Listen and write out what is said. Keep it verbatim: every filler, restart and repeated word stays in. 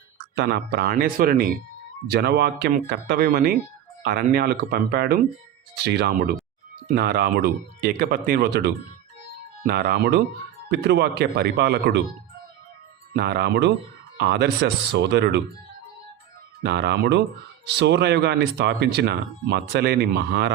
తన ప్రాణేశ్వరుని జనవాక్యం కర్తవ్యమని అరణ్యాలకు పంపాడు శ్రీరాముడు. నా రాముడు ఏకపత్నివ్రతుడు. నా రాముడు పితృవాక్య పరిపాలకుడు. నా రాముడు ఆదర్శ సోదరుడు. నా రాముడు సువర్ణయుగాన్ని స్థాపించిన మచ్చలేని మహారా.